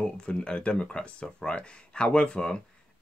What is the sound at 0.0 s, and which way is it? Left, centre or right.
Speech, centre.